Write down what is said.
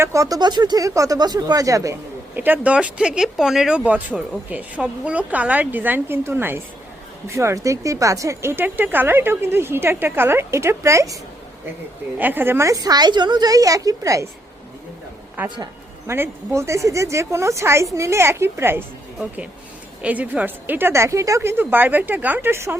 কত বছর থেকে কত বছর পরা যাবে? এটা 10 থেকে 15 বছর। ওকে, সবগুলো কালার ডিজাইন কিন্তু নাইস ভিউয়ার্স, দেখতেই পাচ্ছেন। এটা একটা কালার, এটাও কিন্তু হিট একটা কালার। এটার প্রাইস 1000, মানে সাইজ অনুযায়ী একই প্রাইস। আচ্ছা, মানে বলতেছি যে যে কোনো সাইজ নিলে একই প্রাইস। ওকে, এই যে ভিউয়ার্স, এটা দেখেন, এটাও কিন্তু বারবার একটা গাউন, এটা।